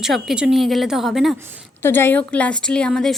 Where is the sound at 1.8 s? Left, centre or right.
Centre.